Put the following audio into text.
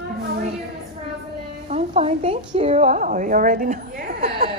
How are you, Miss Rosalind? I'm fine, thank you. Wow, you already know. Yeah.